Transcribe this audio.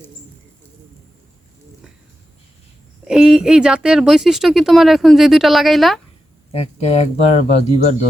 এই জাতের বৈশিষ্ট্য কি তোমার এখন যে দুইটা লাগাইলা? একটা একবার বা দুইবার।